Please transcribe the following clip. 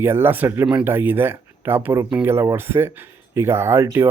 ಎಲ್ಲ ಸೆಟ್ಲ್ಮೆಂಟ್ ಆಗಿದೆ. Top roofing ಎಲ್ಲ ಹೊಡೆಸಿ ಈಗ RTO.